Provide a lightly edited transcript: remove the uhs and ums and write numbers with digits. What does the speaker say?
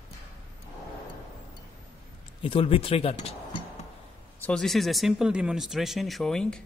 It will be triggered. So this is a simple demonstration showing.